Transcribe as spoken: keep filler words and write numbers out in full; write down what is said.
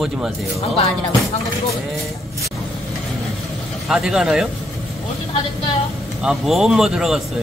좀 하세요. 광고 아니라고. 광고 들어오면 네. 음, 다 돼가나요? 얼추 다 됐어요. 아, 뭐, 뭐 들어갔어요?